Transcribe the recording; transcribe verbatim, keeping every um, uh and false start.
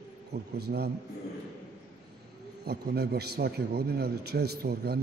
Koliko znam, ako ne baš svake godine, ali često organizuje.